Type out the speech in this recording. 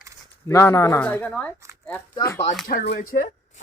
না না না, জায়গা নয়, একটা বাঁশঝাড় রয়েছে।